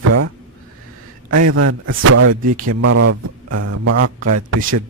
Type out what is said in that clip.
أيضا السعال الديكي مرض معقد بشدة.